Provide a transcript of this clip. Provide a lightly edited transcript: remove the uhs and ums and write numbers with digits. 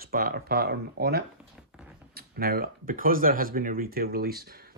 Spatter pattern on it. Now, because there has been a retail release,